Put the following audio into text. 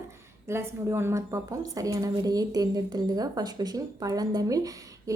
லெசனுடைய 1 mark பார்ப்போம். சரியான விடையை தேர்ந்தெடுத்து எழுதுக. ஃபர்ஸ்ட் கொஷின், பழந்தமிழ்.